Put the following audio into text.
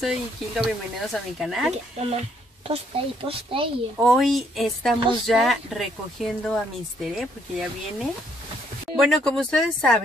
Soy Kilo, bienvenidos a mi canal. Hoy estamos ya recogiendo a Mr. E porque ya viene. Bueno, como ustedes saben,